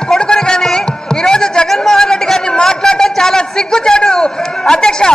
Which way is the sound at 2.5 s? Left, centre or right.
Centre.